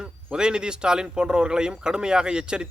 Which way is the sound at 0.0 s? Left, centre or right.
Right.